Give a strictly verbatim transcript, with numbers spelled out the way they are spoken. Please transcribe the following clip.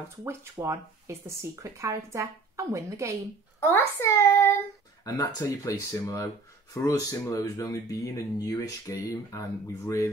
Which one is the secret character and win the game. Awesome! And that's how you play Similo. For us, Similo has only been a newish game and we've really